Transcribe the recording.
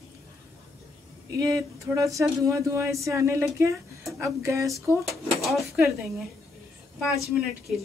ये थोड़ा सा धुआं धुआं इससे आने लग गया। अब गैस को ऑफ कर देंगे 5 मिनट के लिए।